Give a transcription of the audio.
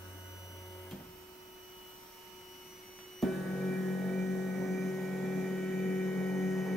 (no speech)